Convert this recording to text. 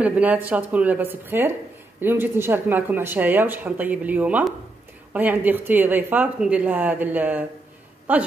البنات، ان شاء الله تكونوا لاباس بخير. اليوم جيت نشارك معكم عشايا واش حنطيب اليوم. راهي عندي أختي ضيفه، كنت ندير لها هذا.